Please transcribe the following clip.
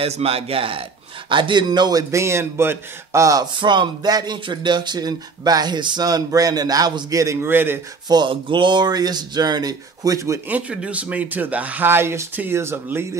As my guide. I didn't know it then, but from that introduction by his son, Brandon, I was getting ready for a glorious journey which would introduce me to the highest tiers of leadership.